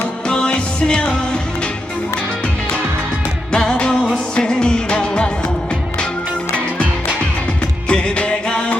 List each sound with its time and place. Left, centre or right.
0.3 s music: centre
3.5 s music: centre
7.9 s music: centre